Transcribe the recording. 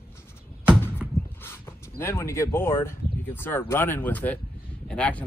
And then when you get bored, you can start running with it and acting